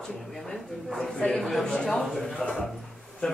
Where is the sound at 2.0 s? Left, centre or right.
Centre.